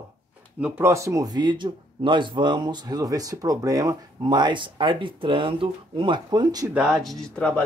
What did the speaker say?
No próximo vídeo nós vamos resolver esse problema, mas arbitrando uma quantidade de trabalhadores.